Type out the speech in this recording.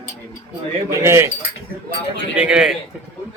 Pingale, Pingale.